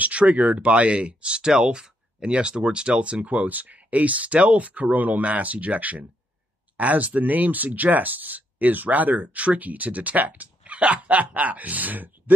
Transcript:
Triggered by a stealth, and yes, the word stealth's in quotes, a stealth coronal mass ejection, as the name suggests, is rather tricky to detect.